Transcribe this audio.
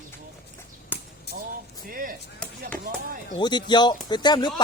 โอเค เรียบร้อย โอ้โหติดเกี่ยวเป็นแต้มหรือเปล่า